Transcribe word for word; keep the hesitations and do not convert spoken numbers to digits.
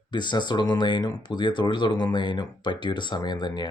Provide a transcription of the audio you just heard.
Business തുടങ്ങുന്നതിനും പുതിയ തൊഴിൽ തുടങ്ങുന്നതിനും പറ്റിയൊരു സമയം തന്നെയാണ്.